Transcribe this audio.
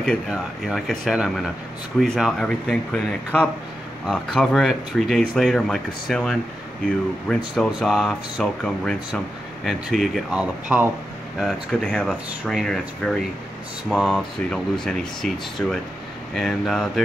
You know, like I said, I'm gonna squeeze out everything, put it in a cup, cover it. 3 days later, Mycocilin, you rinse those off, soak them, rinse them until you get all the pulp. It's good to have a strainer that's very small so you don't lose any seeds through it. And there.